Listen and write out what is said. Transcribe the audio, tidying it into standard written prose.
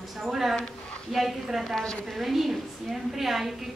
A volar y hay que tratar de prevenir. Siempre hay que